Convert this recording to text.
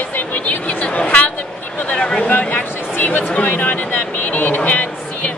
Is that when you can have the people that are remote actually see what's going on in that meeting and see it.